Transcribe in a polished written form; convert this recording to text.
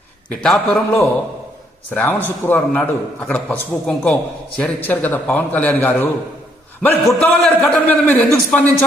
పిఠాపురంలో శ్రావణ శుక్రవారం నాడు అక్కడ పసుపు కుంకుమ చేరిచ్చారు కదా పవన్ కళ్యాణ్ గారు. మరి గుడ్లవల్లేరు ఘటన మీద మీరు ఎందుకు స్పందించారు?